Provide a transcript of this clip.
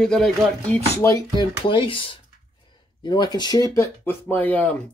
That I got each light in place. You know, I can shape it with my